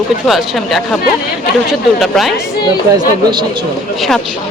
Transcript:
কিছু আছে, আমি দেখাবো। এটা হচ্ছে দুলটা, প্রাইস? প্রাইস থাকবে 700। 700।